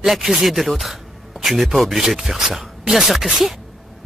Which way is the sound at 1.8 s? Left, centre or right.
Centre.